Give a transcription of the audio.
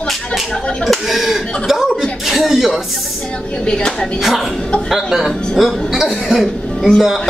That would be chaos. Nah.